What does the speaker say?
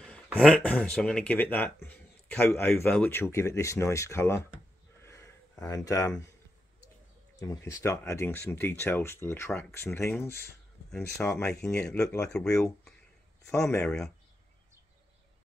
So I'm going to give it that coat over, which will give it this nice colour. And then we can start adding some details to the tracks and things and start making it look like a real farm area.